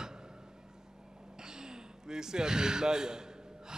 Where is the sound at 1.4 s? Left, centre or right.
Centre.